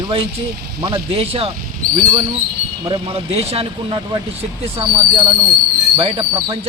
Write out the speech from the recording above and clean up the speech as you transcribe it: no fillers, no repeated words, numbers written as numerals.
నిర్వహించి మన దేశ విలువను, మరి మన దేశానికి ఉన్నటువంటి శక్తి సామర్థ్యాలను బయట ప్రపంచ.